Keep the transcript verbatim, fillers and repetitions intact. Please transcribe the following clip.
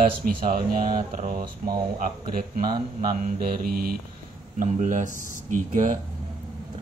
Misalnya, terus mau upgrade N A N, N A N dari enam belas giga.